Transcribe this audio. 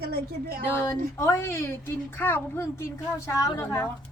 ก็เลยคิดไม่ออก เดิน โอ้ย กินข้าวก็เพิ่งกินข้าวเช้านะคะ